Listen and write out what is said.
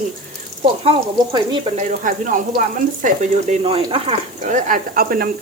พวกเฮาก็บ่ค่อยมีปานใดหรอกค่ะพี่น้องเพราะว่ามันใส่ประโยชน์ได้น้อยเนาะค่ะก็เลยอาจจะเอาเป็นน้ำ